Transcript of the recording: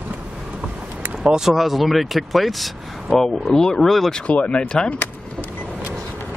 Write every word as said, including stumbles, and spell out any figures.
Also has illuminated kick plates. Well, really looks cool at nighttime.